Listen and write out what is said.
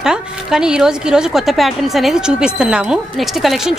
కానీ ఈ రోజుకి ఈ రోజు కొత్త ప్యాటర్న్స్ అనేది చూపిస్తున్నాము. Next collection.